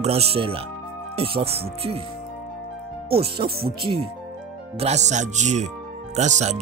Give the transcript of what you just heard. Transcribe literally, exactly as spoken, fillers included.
Grandes sœurs là, ils sont foutus. Oh, ils sont foutus. Grâce à Dieu. Grâce à Dieu.